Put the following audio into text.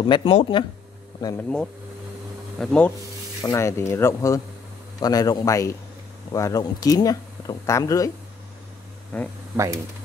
1m1 nhá. Con này 1m1. 1m1. Con này thì rộng hơn. Con này rộng 7 và rộng 9 nhá, rộng 8,5. Đấy, 7.